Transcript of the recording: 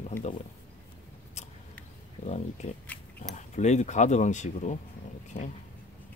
한다고요. 그 다음에 이렇게 blade guard 방식으로 이렇게.